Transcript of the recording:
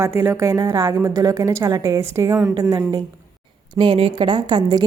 చపాతీలోకైనా రాగి ముద్దలోకైనా చాలా టేస్టీగా ఉంటుందండి. నేను ఇక్కడ కంది.